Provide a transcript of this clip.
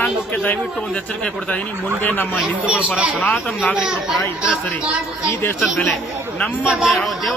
ಜನಾಂಗಕ್ಕೆ ದಯವಿಟ್ಟು ಒಂದು ಎಚ್ಚರಿಕೆ ಕೊಡ್ತಾ ಇದೀನಿ. ಮುಂದೆ ನಮ್ಮ ಹಿಂದೂಗಳ ಪರ, ಸನಾತನ ನಾಗರಿಕರ ಪರ ಇದ್ರೆ ಸರಿ ಈ ದೇಶದ ಬೆಲೆ. ನಮ್ಮ ದೇವ.